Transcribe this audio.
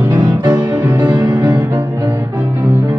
(no speech)